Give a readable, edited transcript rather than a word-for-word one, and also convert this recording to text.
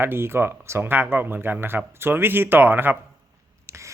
D ก็สองข้างก็เหมือนกันนะครับ ส่วนวิธีต่อนะครับ